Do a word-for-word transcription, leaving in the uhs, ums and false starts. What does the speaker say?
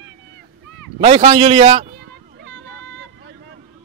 Meegaan, Julia.